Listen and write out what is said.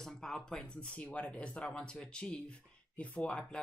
And PowerPoint and see what it is that I want to achieve before I upload.